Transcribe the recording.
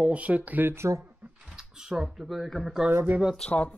Fortsætte lidt jo. Så det ved jeg ikke, om jeg gør. Jeg er ved at være træt.